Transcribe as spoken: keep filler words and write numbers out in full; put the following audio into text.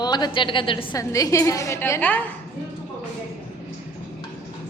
వచ్చేట్టుగా తుడుస్తుంది.